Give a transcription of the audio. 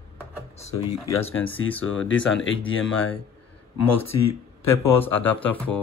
So you guys can see, so this is an HDMI multi-purpose adapter for